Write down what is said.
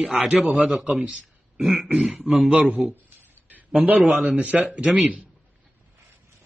أعجبه هذا القميص، منظره على النساء جميل.